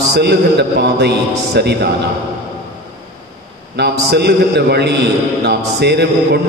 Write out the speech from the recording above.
செல்லுகின்ற பாதை சரிதானா? நாம் செல்லுகின்ற வழி நாம் சேர கொண்டு.